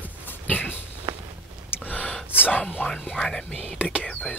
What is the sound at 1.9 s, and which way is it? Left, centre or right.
Gasp, left.